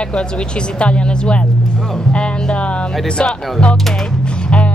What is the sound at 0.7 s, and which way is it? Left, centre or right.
Speech, left.